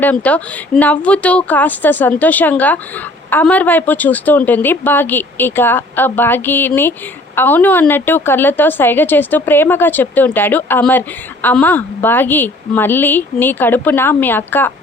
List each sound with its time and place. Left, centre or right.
0.0 s speech: centre